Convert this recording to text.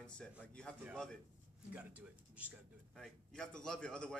Mindset. Like, you have to love it. You got to do it. You just got to do it. Like, you have to love it, otherwise.